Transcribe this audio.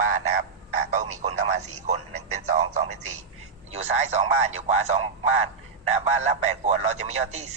บ้านนะครับก็มีคนเข้ามา4คน1เป็น2 2เป็น4อยู่ซ้าย2บ้านอยู่ขวา2บ้านนะบ้านละ8ขวดเราจะมียอดที่